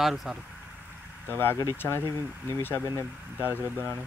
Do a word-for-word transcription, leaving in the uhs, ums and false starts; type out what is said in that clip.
સારું સારું. તો હવે આગળ ઈચ્છા નથી નિમિષાબેનને ધારાસભ્ય બનાવવાની?